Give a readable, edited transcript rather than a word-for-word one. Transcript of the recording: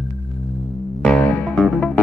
(no speech)